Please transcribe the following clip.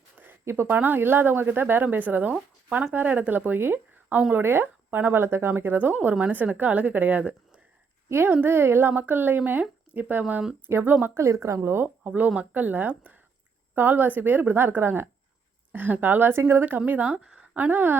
இப்போ பணம் இல்லாதவங்க கிட்ட பேரம் பேசுகிறதும், பணக்கார இடத்துல போய் அவங்களுடைய பணபலத்தை காமிக்கிறதும் ஒரு மனுஷனுக்கு அழகு கிடையாது. ஏன் வந்து எல்லா மக்கள்லையுமே இப்போ எவ்வளோ மக்கள் இருக்கிறாங்களோ அவ்வளோ மக்களில் கால்வாசி பேர் இப்படி தான் இருக்கிறாங்க. கால்வாசிங்கிறது கம்மி தான். ஆனால்.